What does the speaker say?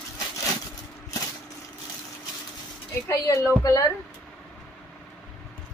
एक है yellow colour.